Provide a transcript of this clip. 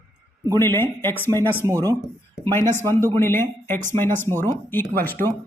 ಗುಣಿಲೆ X minus 3 minus 1 ಗುಣಿಲೆ X minus 3 equals to.